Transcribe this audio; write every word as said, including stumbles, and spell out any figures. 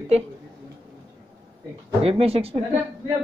Give me six fifty.